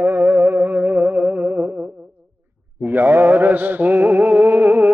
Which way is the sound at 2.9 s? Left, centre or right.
Right.